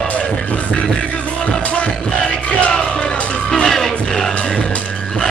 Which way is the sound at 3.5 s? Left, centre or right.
Centre.